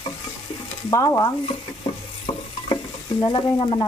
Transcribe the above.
Bawang. Ilalagay naman.